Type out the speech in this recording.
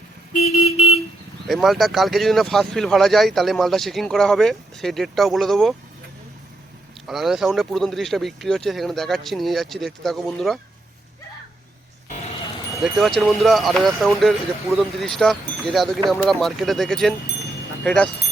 এই মালটা কালকে যদি না ফার্স্ট ফিল ভাড়া যায় তাহলে মালটা চেকিং করা হবে, সেই ডেটটাও বলে দেবো। আর আনার সাউন্ডে পুরাতন 30টা বিক্রি হচ্ছে, সেখানে দেখাচ্ছি, নিয়ে যাচ্ছি, দেখতে থাকো বন্ধুরা। দেখতে পাচ্ছেন বন্ধুরা, আর সাউন্ডের যে পুরাতন 30টা, যেটা এতদিন আপনারা মার্কেটে দেখেছেন, সেটা।